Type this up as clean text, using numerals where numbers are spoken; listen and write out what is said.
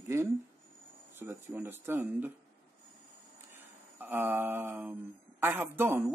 Again, so that you understand. I have done.